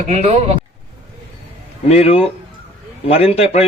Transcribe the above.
ముందు మీరు మరింత.